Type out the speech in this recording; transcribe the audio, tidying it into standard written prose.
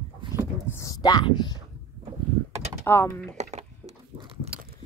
Stash.